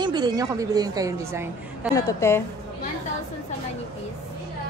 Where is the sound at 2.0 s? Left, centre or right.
Centre.